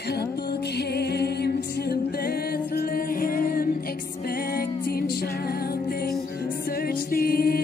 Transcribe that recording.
Couple came to Bethlehem, expecting child. They searched the